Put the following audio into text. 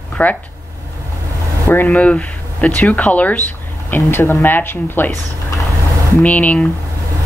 Correct? We're going to move the two colors into the matching place, meaning